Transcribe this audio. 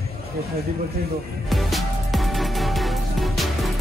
ये 30% ऑफ।